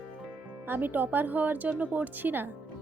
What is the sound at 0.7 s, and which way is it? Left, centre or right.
Speech, right.